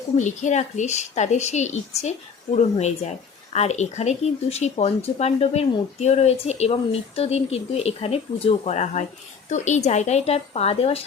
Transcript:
লিখে রাখলে তাদের সেই ইচ্ছে পূরণ হয়ে যায়। আর এখানে কিন্তু সেই পঞ্চপাণ্ডবের মূর্তিও রয়েছে এবং নিত্যদিন কিন্তু এখানে পুজোও করা হয়। তো এই জায়গাটার পা দেওয়ার।